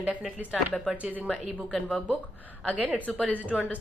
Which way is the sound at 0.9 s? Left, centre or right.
Right.